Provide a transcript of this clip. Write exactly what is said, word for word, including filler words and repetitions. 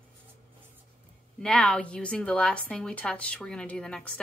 Now, using the last thing we touched, we're gonna do the next step.